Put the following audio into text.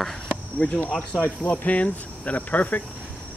Original oxide floor pans that are perfect.